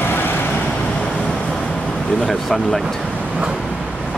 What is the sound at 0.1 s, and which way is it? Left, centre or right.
Vehicle, left.